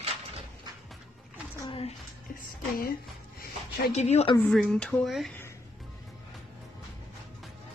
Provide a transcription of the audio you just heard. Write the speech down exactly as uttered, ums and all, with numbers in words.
That's our escape. Should I give you a room tour?